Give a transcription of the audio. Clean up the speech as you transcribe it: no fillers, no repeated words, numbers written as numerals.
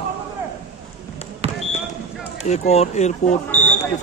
एक और एयरपोर्ट।